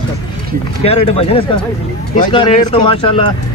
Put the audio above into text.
क्या रेट है भाईजान इसका? इसका रेट तो माशाल्लाह।